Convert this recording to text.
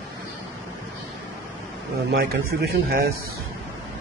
My configuration has